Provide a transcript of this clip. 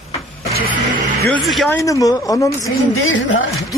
Gözlük aynı mı? Ananı sikeyim. Değil lan.